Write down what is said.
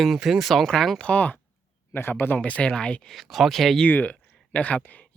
1-2 ครั้งพอ นะครับบ่ต้องไปใส่หลายขอแค่ยื้อนะครับ